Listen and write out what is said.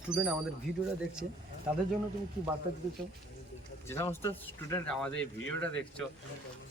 Student আমাদের ভিডিওটা দেখছে, তাদের জন্য তুমি কি বার্তা দিতে চাও? যে সমস্ত স্টুডেন্ট আমাদের এই ভিডিওটা দেখছো,